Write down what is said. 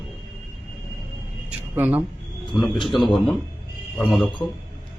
আপনার নাম? আমার নাম কৃষ্ণচন্দ্র বর্মন, কর্মাধ্যক্ষ।